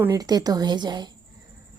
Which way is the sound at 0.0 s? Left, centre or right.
Centre.